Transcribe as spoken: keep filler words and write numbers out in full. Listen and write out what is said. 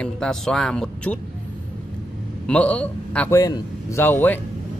Chúng ta xoa một chút mỡ, à quên, dầu ấy.